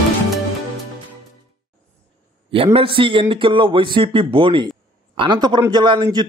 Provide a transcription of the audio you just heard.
MLC ఎన్నికల్లో YCP బోని. అనంతపురం జిల్లా నుంచి